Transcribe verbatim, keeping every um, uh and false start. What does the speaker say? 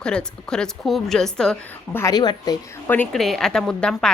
खरंच खरंच खूप जास्त भारी वाटतंय. पण इकडे आता मुद्दाम.